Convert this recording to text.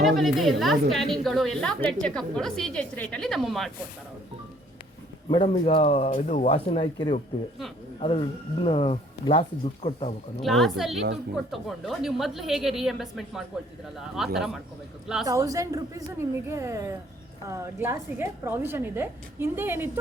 ಇದೆ. ಎಲ್ಲಾ ಸ್ಕ್ಯಾನಿಂಗ್ಗಳು, ಎಲ್ಲಾ ಬ್ಲಡ್ ಚೆಕಪ್ಗಳು CGH rate ಅಲ್ಲಿ ನಮ್ಮ ಮಾಡ್ಕೊಡ್ತಾರೆ ಅವರು. ಮೇಡಮ್, ಈಗ ಇದು ವಾಸನಾಯ್ಕೆರೆ ಹೋಗ್ತೀವಿ, ಅದ್ರ ಇದನ್ನ ಗ್ಲಾಸ್ ದುಡ್ಡು ಕೊಡ್ತಾ ಹೋಗ್ಬೇಕು ನಾವು? ಗ್ಲಾಸ್ ಅಲ್ಲಿ ದುಡ್ಡು ಕೊಟ್ಟು ತಗೊಂಡು ನೀವು ಮೊದ್ಲು ಹೇಗೆ ರಿಎಂಬರ್ಸ್ಮೆಂಟ್ ಮಾಡ್ಕೊಳ್ತಿದ್ರಲ್ಲ, ಆ ತರ ಮಾಡ್ಕೋಬೇಕು ಗ್ಲಾಸ್. ₹1000 ನಿಮಗೆ ಗ್ಲಾಸಿಗೆ ಪ್ರಾವಿಷನ್ ಇದೆ. ಹಿಂದೆ ಏನಿತ್ತು.